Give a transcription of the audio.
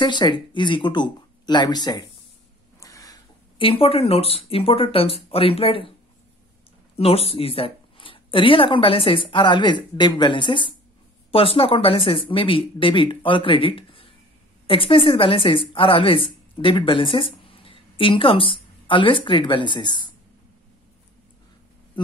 Asset side is equal to liability side. Important notes, important terms or implied notes is that real account balances are always debit balances. Personal account balances may be debit or credit. Expenses balances are always debit balances. Incomes always credit balances.